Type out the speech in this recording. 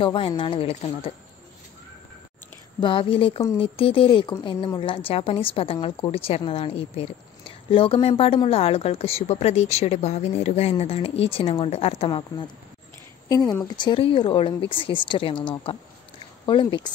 Showa എന്നാണ് വിളിക്കുന്നത്. ഭാവിയിലേക്കും നിത്യതയിലേക്കും എന്നുമുള്ള ജാപ്പനീസ് പദങ്ങൾ കൂടിച്ചേർന്നതാണ് ഈ പേര്. ലോകമെമ്പാടുമുള്ള ആളുകൾക്ക് ശുഭപ്രതീക്ഷയുടെ ഭാവി നേരുക എന്നതാണ് ഈ ചിഹ്നം കൊണ്ട് അർത്ഥമാക്കുന്നത്. ഇനി നമുക്ക് ചെറിയൊരു ഒളിമ്പിക്സ് ഹിസ്റ്ററി ഒന്ന് നോക്കാം. ഒളിമ്പിക്സ്.